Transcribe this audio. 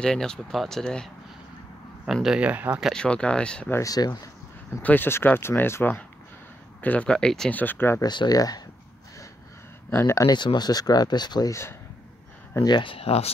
Day in Aylesbeare Park today. And yeah, I'll catch you all guys very soon. And please subscribe to me as well, because I've got 18 subscribers, so yeah. I need some more subscribers, please. And yeah, I'll see.